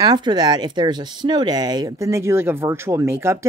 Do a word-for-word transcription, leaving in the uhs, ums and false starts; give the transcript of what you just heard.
After that, if there's a snow day, then they do like a virtual makeup day.